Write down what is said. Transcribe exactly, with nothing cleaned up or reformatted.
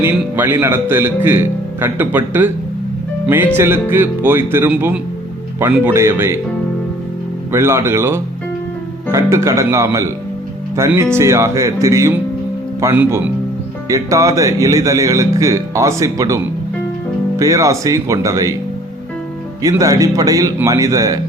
வழிநடத்தலுக்கு கட்டுப்பட்டு மேய்ச்சலுக்கு போய் திரும்பும் பண்புடையவை. வெள்ளாடுகளோ கட்டுக்கடங்காமல் தன்னிச்சையாக திரியும் பண்பும் எட்டாத இலைதழைகளுக்கு ஆசைப்படும் பேராசையும் கொண்டவை. இந்த அடிப்படையில் மனித.